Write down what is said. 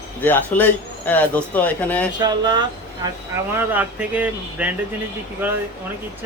যে আসলেই দোস্ত এখানে ইনশাআল্লাহ আমার আগ থেকে ব্র্যান্ডের জিনিস বিক্রি করার অনেক ইচ্ছা।